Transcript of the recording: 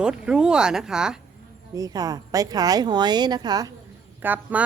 รถรั่วนะคะ นี่ค่ะ ไปขายหอยนะคะ กลับมา